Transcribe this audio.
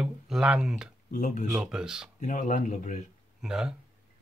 Land lubbers. Lubbers. You know what a landlubber is? No.